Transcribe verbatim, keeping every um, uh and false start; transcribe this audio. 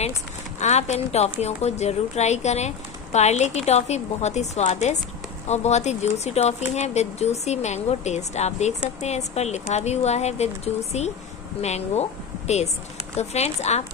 Friends, आप इन टॉफ़ियों को ज़रूर ट्राई करें। पार्ले की टॉफ़ी बहुत ही स्वादिष्ट और बहुत ही जूसी टॉफ़ी है with juicy mango test. आप देख सकते हैं इस पर लिखा भी हुआ है with juicy mango test. तो फ्रेंड्स, आप।